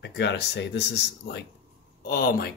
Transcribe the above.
I gotta say, this is like, oh my